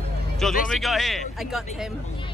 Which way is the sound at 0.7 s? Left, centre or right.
Centre.